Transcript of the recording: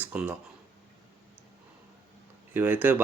తీసుకుందాం. ఇవైతే.